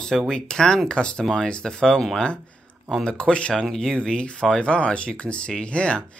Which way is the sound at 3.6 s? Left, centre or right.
Centre.